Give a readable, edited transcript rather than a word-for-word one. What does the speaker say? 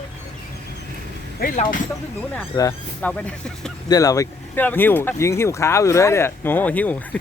เฮ้ยเราไม่ต้องถึงนู้นนะ เหรอ เราไป เดี๋ยวเราไป เดี๋ยวเราไป หิ้วยิงหิ้วข้าวอยู่เลยเนี่ยโมโหหิ้ว